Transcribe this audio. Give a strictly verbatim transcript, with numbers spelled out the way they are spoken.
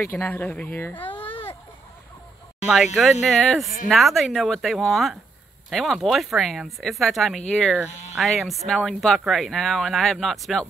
Freaking out over here. My goodness. Now they know what they want. They want boyfriends. It's that time of year. I am smelling Buck right now, and I have not smelled